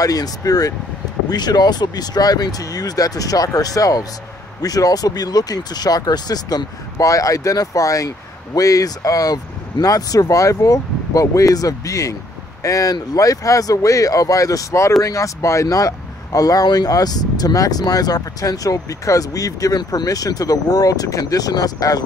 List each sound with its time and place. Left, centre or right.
0.0 s speech: left
1.3 s speech: left